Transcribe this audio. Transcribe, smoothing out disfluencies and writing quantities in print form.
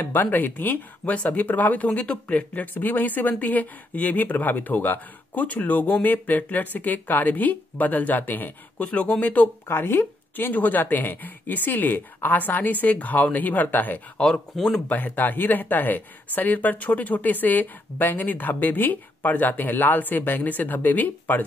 बन रही थी वह सभी प्रभावित होंगी, तो प्लेटलेट्स भी वहीं से बनती है, ये भी प्रभावित होगा। कुछ लोगों में प्लेटलेट्स के कार्य भी बदल जाते हैं, कुछ लोगों में तो कार्य ही चेंज हो जाते हैं, इसीलिए आसानी से घाव नहीं भरता है और खून बहता ही रहता है। शरीर पर छोटे छोटे से बैंगनी धब्बे भी पड़ जाते हैं, लाल से बैंगनी से धब्बे भी पड़।